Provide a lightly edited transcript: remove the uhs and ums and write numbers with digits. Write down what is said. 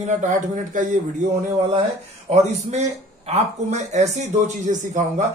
Minute 8 minute का ये video होने वाला है और इसमें आपको मैं ऐसी दो चीजें सिखाऊंगा।